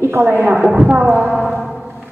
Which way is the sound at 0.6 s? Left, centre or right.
Centre.